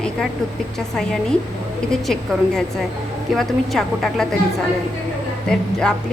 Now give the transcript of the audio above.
एका टूथपिकच्या साह्याने इथे चेक करून घ्यायचं आहे किंवा तुम्ही चाकू टाकला तरी चालेल. तर आपली.